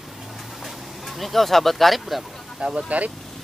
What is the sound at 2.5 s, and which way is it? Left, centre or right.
Speech, right.